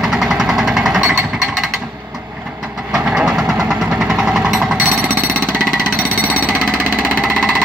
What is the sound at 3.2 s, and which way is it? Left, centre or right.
Vehicle, centre.